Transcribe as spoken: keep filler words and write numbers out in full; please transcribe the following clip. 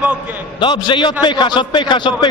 Dobrze i odpychasz, odpychasz, odpychasz.